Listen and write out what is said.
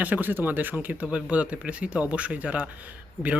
আশা করছি তোমাদের সংক্ষিপ্তভাবে বোঝাতে পেরেছি। তো অবশ্যই যারা ভিডিও।